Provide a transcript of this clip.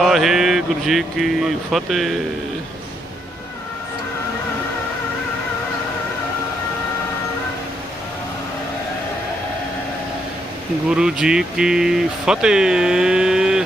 Waheguru ji Ki Fateh. Guru ji Ki Fateh.